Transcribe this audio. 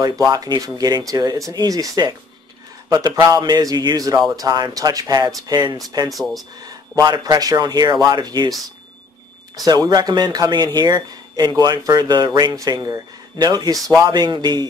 Blocking you from getting to it. It's an easy stick. But the problem is you use it all the time. Touchpads, pens, pencils. A lot of pressure on here, a lot of use. So we recommend coming in here and going for the ring finger. Note he's swabbing the